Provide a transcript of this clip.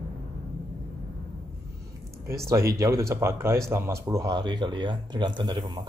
Oke, setelah hijau kita bisa pakai selama 10 hari kali ya, tergantung dari pemakaian.